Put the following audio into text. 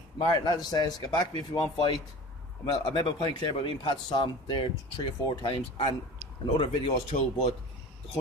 Martin, as I says, get back to me if you want to fight. I made my point clear about me and Pat Sam there 3 or 4 times, and in other videos too, but the